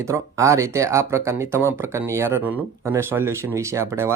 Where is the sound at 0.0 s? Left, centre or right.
Centre.